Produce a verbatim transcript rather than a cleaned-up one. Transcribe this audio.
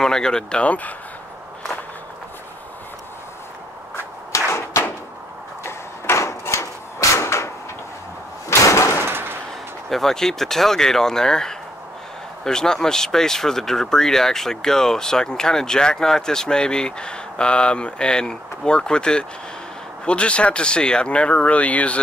When I go to dump, if I keep the tailgate on there, there's not much space for the debris to actually go, so I can kind of jackknife this maybe um, and work with it. We'll just have to see. I've never really used this.